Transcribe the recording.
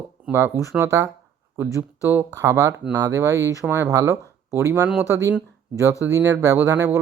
বা উষ্ণতা যুক্ত খাবার না দেওয়াই এই সময় ভালো। পরিমাণ মতো দিন, যতদিনের ব্যবধানে।